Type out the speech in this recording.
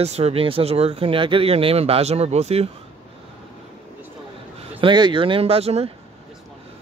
For being essential worker, can I get your name and badge number, both of you? Can I get your name and badge number?